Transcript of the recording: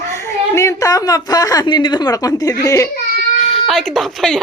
ನೀನ್ ತಮ್ಮಪ್ಪ, ನೀನ್ ಇದು ಮಾಡ್ಕೊಂತಿದ್ದಿ. ಆಕಿ ದಪ್ಪ.